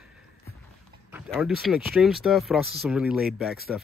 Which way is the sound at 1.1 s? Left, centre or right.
Centre.